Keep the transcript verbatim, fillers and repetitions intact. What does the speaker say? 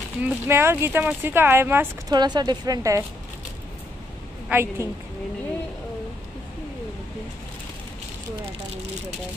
मैं और गीता मौसी का आई मास्क थोड़ा सा डिफरेंट है, I think. ये थोड़ा आता नहीं पता।